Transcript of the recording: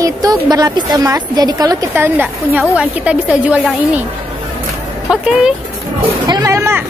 Itu berlapis emas, jadi kalau kita tidak punya uang, kita bisa jual yang ini. Oke. Elma, Elma.